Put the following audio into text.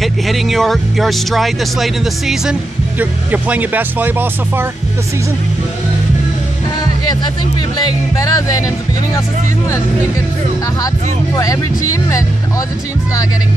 Hitting your stride this late in the season? You're playing your best volleyball so far this season? Yes, I think we're playing better than in the beginning of the season. I think it's a hard season for every team, and all the teams are getting